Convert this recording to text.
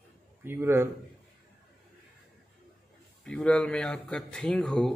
Plural में आपका thing हो।